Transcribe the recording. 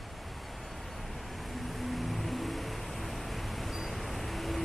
(no speech)